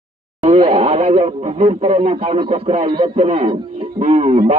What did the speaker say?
ಹಾಗಾಗಿ ಅವ್ರು ಬಿಸಿ ಇರ್ತಾರೆ ಅನ್ನೋ ಕಾರಣಕ್ಕೋಸ್ಕರ ಇವತ್ತೇನೆ ಈ.